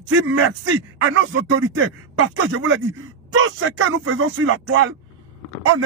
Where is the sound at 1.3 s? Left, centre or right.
Right.